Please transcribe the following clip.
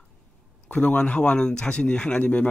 그동안 하와는 자신이 하나님의